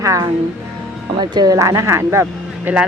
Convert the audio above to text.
ทาง มาเจอร้านอาหารแบบเป็นร้าน